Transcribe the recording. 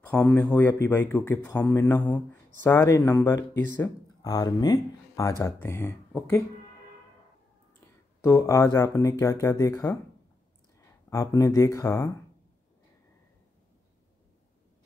Form में हो या PYQ के फॉर्म में ना हो, सारे नंबर इस आर में आ जाते हैं। ओके, तो आज आपने क्या क्या देखा? आपने देखा।